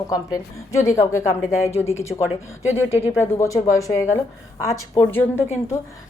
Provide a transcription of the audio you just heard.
Complain, যদি কাউকে কামড়ে দেয়, যদি কিছু করে। যদিও টেডি প্রায় 2 বছর বয়স হয়ে গেল, আজ পর্যন্ত কিন্তু।